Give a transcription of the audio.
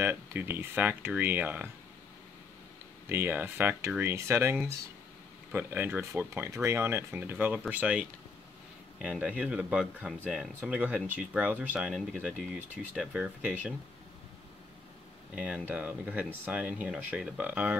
That through the factory settings. Put Android 4.3 on it from the developer site. And here's where the bug comes in. So I'm going to go ahead and choose browser sign in because I do use two-step verification. And let me go ahead and sign in here and I'll show you the bug.